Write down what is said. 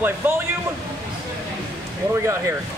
Volume. What do we got here?